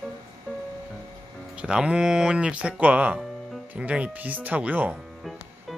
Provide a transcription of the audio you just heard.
나뭇잎 색과 굉장히 비슷하고요.